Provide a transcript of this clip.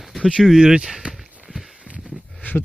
Хочу вірити, що.